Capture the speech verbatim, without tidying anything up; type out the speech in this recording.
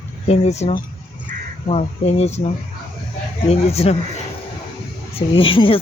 ఏం చేసినావు? ఏం చేసినావు? ఏం చేసినావు? అసలు ఏం?